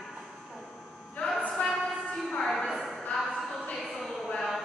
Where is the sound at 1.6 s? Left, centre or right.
Left.